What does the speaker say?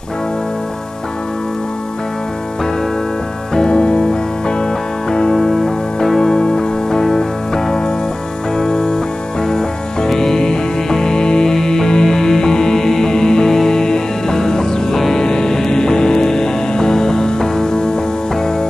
She's waiting.